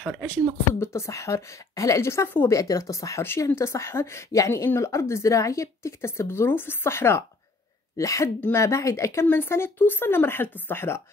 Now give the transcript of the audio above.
إيش المقصود بالتصحر؟ هلا الجفاف هو بيؤدي للتصحر. شو يعني تصحر؟ يعني إنه الأرض الزراعية بتكتسب ظروف الصحراء لحد ما بعد كم من سنة توصل لمرحلة الصحراء.